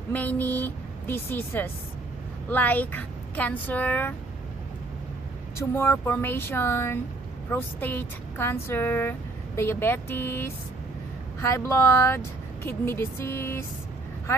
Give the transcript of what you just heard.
Many diseases like cancer, tumor formation, prostate cancer, diabetes, high blood, kidney disease, heart.